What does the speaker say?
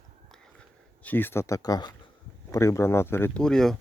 Чиста така прибрана територія.